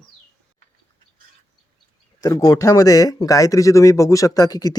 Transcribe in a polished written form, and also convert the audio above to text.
तर गोठ्यामध्ये गायत्रीची तुम्ही बघू शकता की किती.